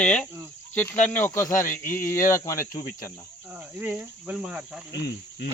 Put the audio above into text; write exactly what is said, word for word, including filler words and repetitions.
చెట్లన్నీ ఒక్కోసారి ఈ ఈ ఏ రకమైన చూపించన్న. ఆ, ఇది గుల్మోహర్ సార్.